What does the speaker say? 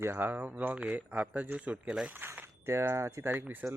हा व्लॉग आहे आता जो शूट केला आहे त्याची तारीख विसरलो.